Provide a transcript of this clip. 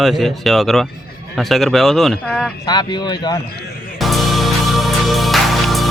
આવે છે સેવા કરવા. હા સાગરભાઈ, આવો છો ને? સા પીવો હોય તો હાલો.